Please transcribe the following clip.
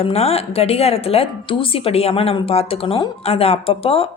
கடிகாரத்தில் தூசி படியாமல் நம்ம பார்த்துக்கணும். அதை அப்பப்போ.